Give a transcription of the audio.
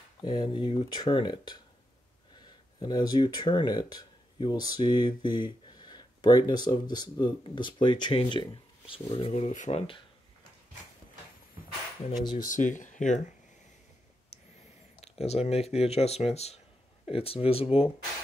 And you turn it. And as you turn it, you will see the brightness of the display changing. So we're going to go to the front. And as you see here, as I make the adjustments, it's visible.